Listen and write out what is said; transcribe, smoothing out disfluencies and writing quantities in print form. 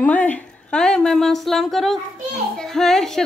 हाय मैमा, सलाम करो। हाय।